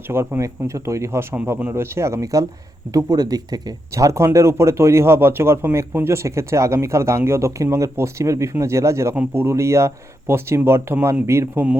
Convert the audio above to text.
বজ্রগর্ভ মেঘপুঞ্জ তৈরি হওয়ার সম্ভাবনা রয়েছে আগামীকাল দুপুরের দিক থেকে। ঝাড়খণ্ডের উপরে তৈরি হওয়া বজ্রগর্ভ মেঘপুঞ্জ, সেক্ষেত্রে আগামীকাল গাঙ্গেয় দক্ষিণবঙ্গের পশ্চিমের বিভিন্ন জেলা যেরকম পুরুলিয়া, পশ্চিম বর্ধমান, বীরভূম,